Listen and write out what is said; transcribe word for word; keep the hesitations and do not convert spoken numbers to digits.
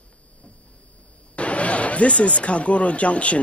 This is Kagoro Junction.